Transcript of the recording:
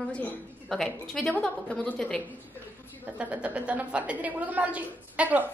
Così. Ok, ci vediamo dopo, abbiamo tutti e tre. Aspetta, aspetta, aspetta, non far vedere quello che mangi. Eccolo.